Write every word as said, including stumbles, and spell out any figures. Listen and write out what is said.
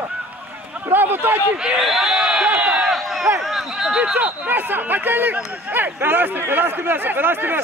Μπράβο, Τάκη! Μίτσο, μέσα, Βαγγέλη! Περάστε, περάστε μέσα, περάστε μέσα.